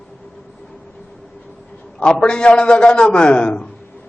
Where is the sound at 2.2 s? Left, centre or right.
Left.